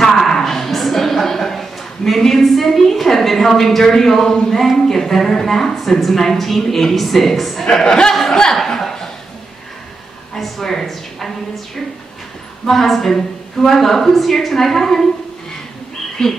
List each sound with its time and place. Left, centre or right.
0.3 s a sound: centre
4.7 s a woman's voice: centre
7.6 s speech: centre
8.1 s chuckle: centre
10.3 s a sound: centre
12.8 s a woman's voice: centre
16.2 s speech: centre